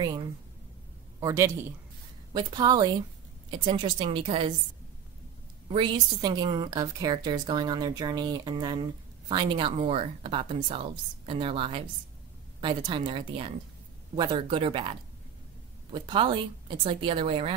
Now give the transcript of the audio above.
Or did he? With Polly, it's interesting because we're used to thinking of characters going on their journey and then finding out more about themselves and their lives by the time they're at the end, whether good or bad. With Polly, it's like the other way around.